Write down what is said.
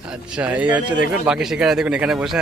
আচ্ছা, এই হচ্ছে দেখুন বাকি শিকারীরা দেখুন এখানে বসে।